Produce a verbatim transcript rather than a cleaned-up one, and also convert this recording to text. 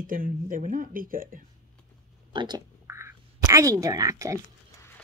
Them, they would not be good. Okay. I think they're not good.